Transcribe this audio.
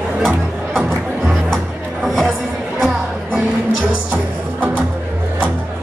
Hasn't got a name just yet.